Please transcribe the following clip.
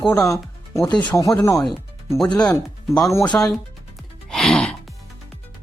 করা অতি সহজ নয়, বুঝলেন বাঘমশাই? হ্যাঁ।